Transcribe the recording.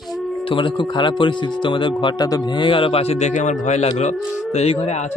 তোমাদের খুব খারাপ পরিস্থিতি, তোমাদের ঘরটা তো ভেঙে গেল পাশে, দেখে আমার ভয় লাগলো। তো এই ঘরে আছো।